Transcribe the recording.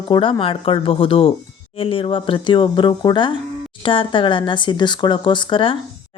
ಕೂಡ ಮಾಡ್ಕೊಳ್ಬಹುದು. ಮನೆಯಲ್ಲಿರುವ ಪ್ರತಿಯೊಬ್ಬರೂ ಕೂಡ ಇಷ್ಟಾರ್ಥಗಳನ್ನು ಸಿದ್ಧಿಸ್ಕೊಳ್ಳೋಕ್ಕೋಸ್ಕರ.